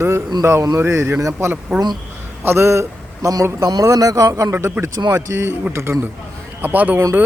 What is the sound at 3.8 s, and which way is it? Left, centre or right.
Speech, right.